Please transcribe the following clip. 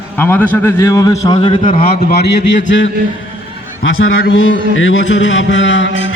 আমাদের সাথে যেভাবে সহযোগিতার হাত বাড়িয়ে দিয়েছে, আশা রাখবো এবছরও আপনারা।